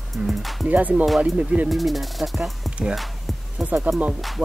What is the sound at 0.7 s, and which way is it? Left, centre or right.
Speech, right.